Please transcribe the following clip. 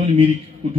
Mirik.